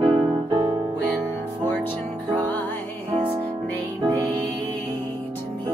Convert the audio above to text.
When fortune cries, nay, nay to me.